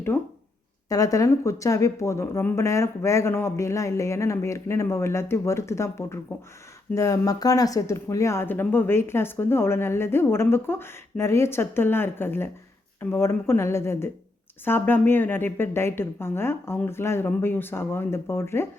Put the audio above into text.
தலை தலைன்னு கொச்சாவே போதும். ரொம்ப நேரம் வேகணும் அப்படின்லாம் இல்லை. ஏன்னா நம்ம ஏற்கனவே நம்ம எல்லாத்தையும் வறுத்து தான் போட்டிருக்கோம். இந்த மக்கானா சேர்த்துருக்கோம் இல்லையா, அது ரொம்ப வெயிட் லாஸ்க்கு வந்து அவ்வளோ நல்லது. உடம்புக்கும் நிறைய சத்தெல்லாம் இருக்குது அதில், நம்ம உடம்புக்கும் நல்லது. அது சாப்பிடாமையே நிறைய பேர் டயட் இருப்பாங்க, அவங்களுக்குலாம் அது ரொம்ப யூஸ் ஆகும் இந்த பவுட்ரு.